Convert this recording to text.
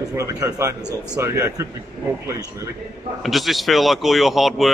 Was one of the co-founders of. So yeah, couldn't be more pleased really. And does this feel like all your hard work?